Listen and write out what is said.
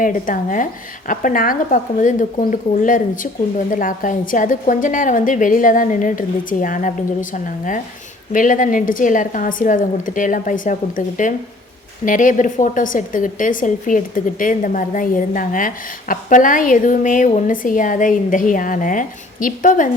எடுத்தாங்க. அப்போ நாங்கள் பார்க்கும்போது இந்த கூண்டுக்கு உள்ளே இருந்துச்சு, கூண்டு வந்து லாக் ஆயிருந்துச்சு. அது கொஞ்ச நேரம் வந்து வெளியில தான் நின்றுட்டு இருந்துச்சு யானை அப்படின்னு சொல்லி சொன்னாங்க. வெளில தான் நின்றுச்சு. எல்லாருக்கும் ஆசீர்வாதம் கொடுத்துட்டு எல்லாம் பைசா கொடுத்துக்கிட்டு நிறைய பேர் ஃபோட்டோஸ் எடுத்துக்கிட்டு செல்ஃபி எடுத்துக்கிட்டு இந்த மாதிரி தான் இருந்தாங்க. அப்போல்லாம் எதுவுமே ஒன்றும் செய்யாத இந்த யானை இப்போ வந்து.